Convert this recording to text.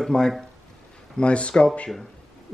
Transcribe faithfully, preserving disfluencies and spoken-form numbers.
My, my sculpture.